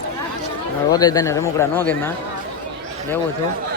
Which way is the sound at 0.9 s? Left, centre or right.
Centre.